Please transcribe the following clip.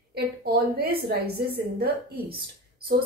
It always rises in the east. So